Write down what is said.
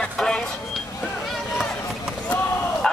Please.